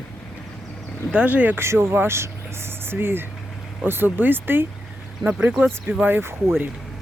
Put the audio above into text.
Даже якщо ваш свій особистий, наприклад, співає в хорі.